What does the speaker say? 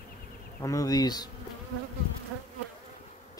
I'll move these.